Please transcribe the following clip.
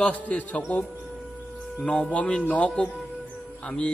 Sokup, nobomi nokub ami.